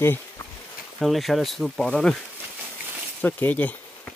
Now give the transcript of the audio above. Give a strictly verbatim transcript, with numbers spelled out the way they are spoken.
Chị thằng này sẽ là số bỏ đó nữa số kế chị.